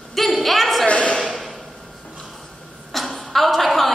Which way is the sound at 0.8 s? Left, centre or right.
Left.